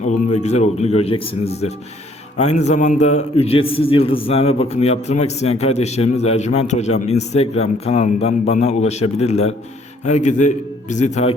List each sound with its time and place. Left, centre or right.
0.0 s a man's voice: left